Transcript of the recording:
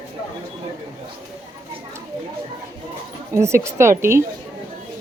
இது 630.